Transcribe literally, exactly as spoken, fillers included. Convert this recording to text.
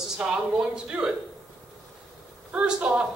This is how I'm going to do it. First off,